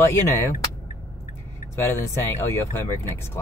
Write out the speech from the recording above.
But you know, it's better than saying, oh, you have homework next class.